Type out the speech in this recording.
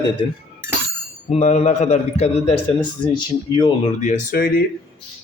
Edin. Bunlara ne kadar dikkat ederseniz sizin için iyi olur diye söyleyeyim.